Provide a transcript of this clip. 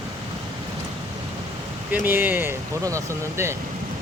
꿰미 걸어놨었는데.